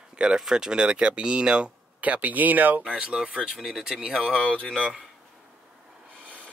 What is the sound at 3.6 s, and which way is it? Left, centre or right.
Speech, centre.